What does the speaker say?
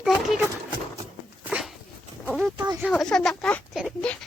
내리러 물을 떠서 어서 나가야 되는데.